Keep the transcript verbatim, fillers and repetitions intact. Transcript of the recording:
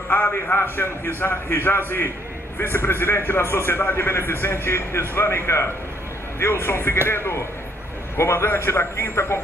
Ali Hashem Hijazi, vice-presidente da Sociedade Beneficente Islâmica. Nilson Figueiredo, comandante da quinta Companhia.